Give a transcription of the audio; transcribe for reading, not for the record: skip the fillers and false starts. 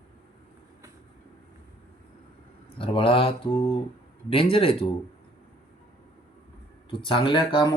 अरे बाळा, तू डेंजर आहे. तू तू चांगल्या काम.